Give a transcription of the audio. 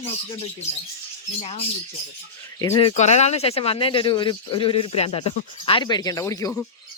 ഇത് കുറെ നാളിന് ശേഷം വന്നതിന്റെ ഒരു ഒരു ഒരു ഒരു പ്രാന്താട്ടോ. ആരും പേടിക്കണ്ട, ഓടിക്കോ.